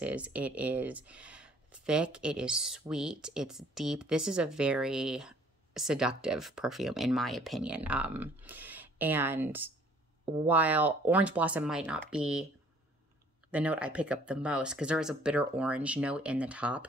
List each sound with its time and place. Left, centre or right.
0.0 s speech: centre
13.5 s speech: centre